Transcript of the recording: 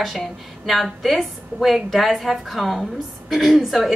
Now this wig does have combs, so